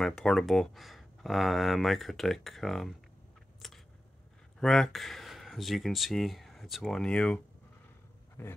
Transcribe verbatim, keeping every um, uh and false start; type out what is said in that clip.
My portable uh, MikroTik um, rack. As you can see, it's one U.